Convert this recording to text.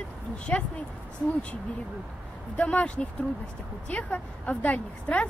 В несчастный случай берегут. В домашних трудностях утеха, а в дальних странствиях.